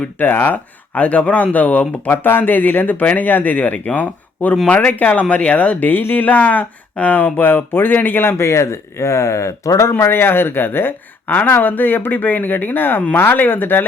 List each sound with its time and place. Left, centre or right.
0.2 s speech: left
2.0 s speech: left
5.9 s speech: left
6.2 s speech: left
8.4 s speech: left
10.0 s speech: left